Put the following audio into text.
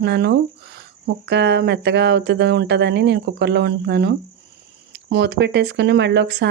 ముక్క మెత్తగా అవుతుంది ఉంటుందని నేను కుక్కర్లో వండుతున్నాను. మూత పెట్టేసుకుని మళ్ళీ ఒకసారి.